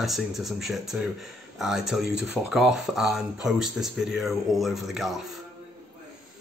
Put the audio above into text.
To some shit too. I tell you to fuck off and post this video all over the gaff.